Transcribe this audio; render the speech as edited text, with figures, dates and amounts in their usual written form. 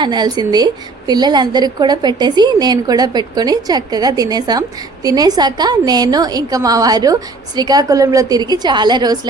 అనాల్సింది. పిల్లలందరికీ కూడా పెట్టేసి నేను కూడా పెట్టుకొని చక్కగా తినేసాం. తినేసాక నేను ఇంకా మా వారు శ్రీకాకుళంలో తిరిగి చాలా రోజులు.